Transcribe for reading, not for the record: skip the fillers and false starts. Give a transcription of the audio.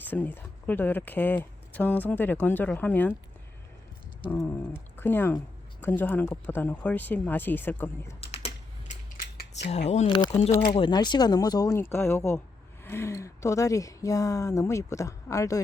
있습니다. 그래도 이렇게 정성들여 건조를 하면 그냥 건조하는 것보다는 훨씬 맛이 있을 겁니다. 자, 오늘 요 건조하고 날씨가 너무 좋으니까 요거 도다리, 야, 너무 이쁘다. 알도.